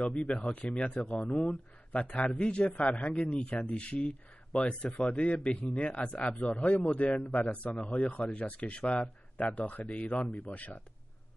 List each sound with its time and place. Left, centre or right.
0.0 s speech: centre
1.0 s speech: centre
1.9 s speech: left